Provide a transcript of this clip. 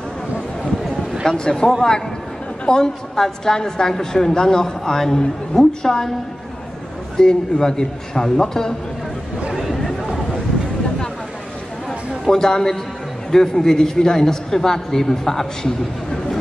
Ganz hervorragend. Und als kleines Dankeschön dann noch einen Gutschein, den übergibt Charlotte. Und damit dürfen wir dich wieder in das Privatleben verabschieden.